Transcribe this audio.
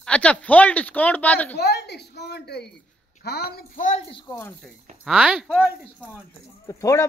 अच्छा, full discount बाद। Full discount है, खाम फुल डिस्काउंट है। हाँ। फुल डिस्काउंट है। तो थोड़ा।